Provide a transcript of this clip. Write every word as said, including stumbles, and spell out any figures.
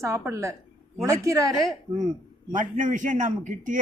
சாப்பிடல, உழைக்கிறாரு. ம் மட்டன் விஷயம் நம்ம கிட்டேயே.